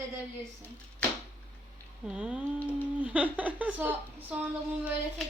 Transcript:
Edebilirsin. Sonra da bunu böyle tek